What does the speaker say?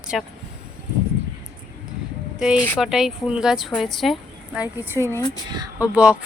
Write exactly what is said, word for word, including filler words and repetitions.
তো এই কটাই ফুল গাছ হয়েছে, আর কিছুই নেই। ও বক।